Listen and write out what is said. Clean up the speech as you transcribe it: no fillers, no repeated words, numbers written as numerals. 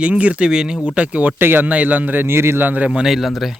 ಹೆಂಗಿರ್ತೀವಿ? ಊಟಕ್ಕೆ ಹೊಟ್ಟೆಗೆ ಅನ್ನ ಇಲ್ಲಾಂದರೆ, ನೀರಿಲ್ಲ ಅಂದರೆ, ಮನೆ ಇಲ್ಲಾಂದರೆ.